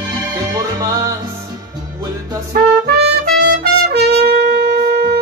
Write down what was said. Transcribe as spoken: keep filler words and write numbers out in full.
Que por más vueltas y vueltas.